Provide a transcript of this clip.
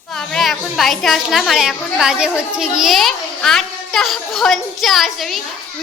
তো আমরা এখন বাড়িতে আসলাম, আর এখন বাজে হচ্ছে গিয়ে 8:50। আমি।